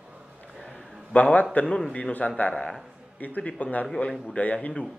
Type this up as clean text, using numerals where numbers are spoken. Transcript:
Bahwa tenun di Nusantara itu dipengaruhi oleh budaya Hindu.